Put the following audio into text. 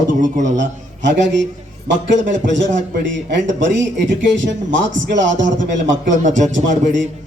ಉಳ್ಕೊಳ್ಳಲ್ಲ. ಹಾಗಾಗಿ ಮಕ್ಕಳ ಮೇಲೆ ಪ್ರೆಷರ್ ಹಾಕಬೇಡಿ. ಆ್ಯಂಡ್ ಬರೀ ಎಜುಕೇಷನ್ ಮಾರ್ಕ್ಸ್ಗಳ ಆಧಾರದ ಮೇಲೆ ಮಕ್ಕಳನ್ನ ಜಡ್ಜ್ ಮಾಡಬೇಡಿ.